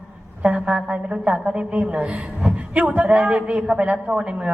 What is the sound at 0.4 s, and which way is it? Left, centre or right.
A woman's voice, centre.